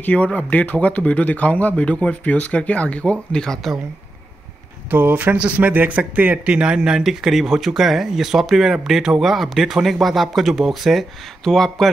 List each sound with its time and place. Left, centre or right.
0.0 s speech: left
4.9 s speech: right
6.5 s speech: centre
11.4 s speech: centre